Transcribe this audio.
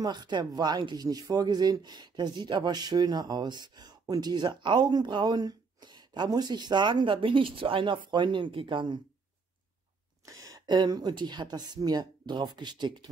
Gemacht, der war eigentlich nicht vorgesehen, der sieht aber schöner aus. Und diese Augenbrauen, da muss ich sagen, da bin ich zu einer Freundin gegangen. Und die hat das mir drauf gestickt.